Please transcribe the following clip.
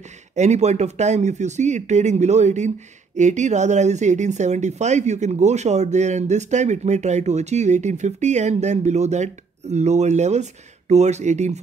Any point of time, if you see it trading below 1880, rather I will say 1875, you can go short there, and this time it may try to achieve 1850 and then below that lower levels towards 1840.